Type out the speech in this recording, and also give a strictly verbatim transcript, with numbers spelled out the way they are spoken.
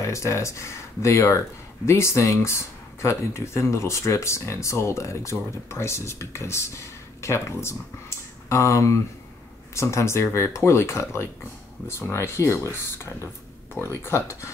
As they are these things cut into thin little strips and sold at exorbitant prices because capitalism. Um, sometimes they are very poorly cut, like this one right here was kind of poorly cut.